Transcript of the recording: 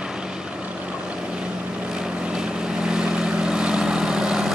(no speech)